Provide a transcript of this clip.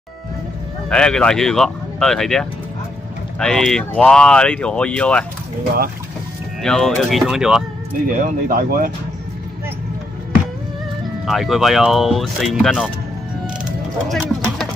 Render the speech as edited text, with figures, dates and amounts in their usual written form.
睇下佢大條魚哥，得嚟睇啲啊！哎，哇！呢條可以啊喂，你話有幾重呢條啊？呢條你大概啊？大概吧有四五斤哦。